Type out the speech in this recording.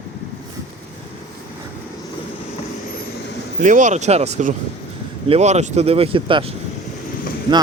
Ліворуч, ще раз скажу. Ліворуч туди вихід теж. На.